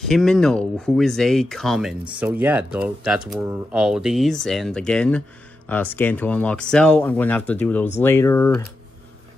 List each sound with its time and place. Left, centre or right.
0.1 s speech: centre